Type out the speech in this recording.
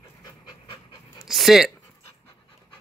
Sit.